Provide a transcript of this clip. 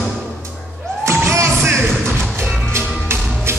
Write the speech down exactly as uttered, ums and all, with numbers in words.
Massive.